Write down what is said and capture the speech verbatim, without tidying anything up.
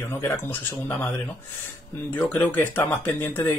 ¿No? Que era como su segunda madre, ¿no? Yo creo que está más pendiente de